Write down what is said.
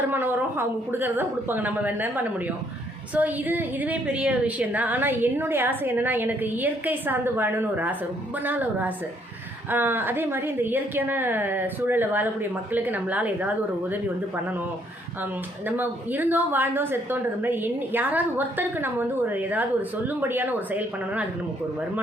வருமானம் வரும்? அவங்க கொடுக்கறத தான் கொடுப்பாங்க, நம்ம வேணா பண்ண முடியும். ஸோ இதுவே பெரிய விஷயந்தான். ஆனால் என்னுடைய ஆசை என்னென்னா, எனக்கு இயற்கை சார்ந்து வாழணும்னு ஒரு ஆசை, ரொம்ப நாள் ஒரு ஆசை. அதே மாதிரி இந்த இயற்கையான சூழலில் வாழக்கூடிய மக்களுக்கு நம்மளால் ஏதாவது ஒரு உதவி வந்து பண்ணணும். நம்ம இருந்தோம் வாழ்ந்தோம் செத்தோன்றது மாதிரி யாராவது ஒருத்தருக்கு நம்ம வந்து ஒரு ஏதாவது ஒரு சொல்லும்படியான ஒரு செயல் பண்ணணும்னா அதுக்கு நமக்கு ஒரு வருமானம்.